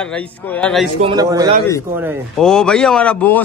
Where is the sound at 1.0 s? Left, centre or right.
Centre.